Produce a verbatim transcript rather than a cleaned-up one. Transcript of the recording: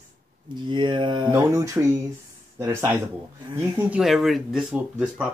Yeah. No new trees that are sizable. You think you ever this will this property?